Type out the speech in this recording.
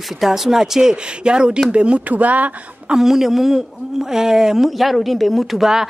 Fita suna ce yaro ɗin bai mutu ba, mu ne mu yaro ɗin bai mutu ba.